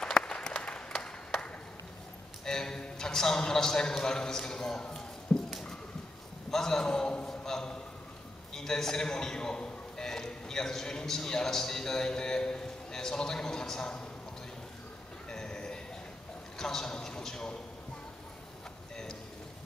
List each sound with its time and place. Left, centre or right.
0.0 s applause: centre
2.4 s a man's voice: centre
5.5 s a sound: centre
6.5 s a man's voice: centre
7.2 s a sound: centre
8.5 s a man's voice: centre
15.2 s train: centre
16.5 s a man's voice: centre